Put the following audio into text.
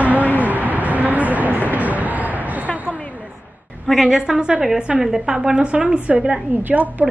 No muy ricos. Están comibles. Oigan, ya estamos de regreso en el depa. Bueno, solo mi suegra y yo, porque